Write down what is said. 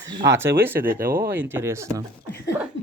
А, це ви сидите? О, інтересно.